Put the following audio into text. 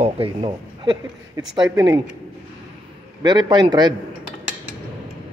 Okay, no. It's tightening. Very fine thread.